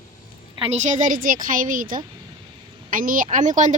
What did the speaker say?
आणि शेजारीच एक हायवे इथं. आणि आम्ही कोणत्या